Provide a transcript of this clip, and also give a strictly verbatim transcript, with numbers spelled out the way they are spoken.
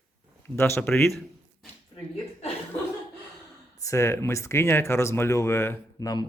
Даша, привіт! Привіт. Це мисткиня, яка розмальовує нам.